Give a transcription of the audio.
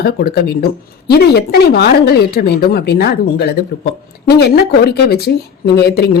கொடுக்க வேண்டும். இதை எத்தனை வாரங்கள் ஏற்ற வேண்டும் அப்படின்னா அது உங்களது விருப்பம். நீங்க என்ன கோரிக்கை வச்சு நீங்க ஏத்துறீங்களோ.